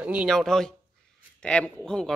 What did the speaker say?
Như nhau thôi. Thì em cũng không có.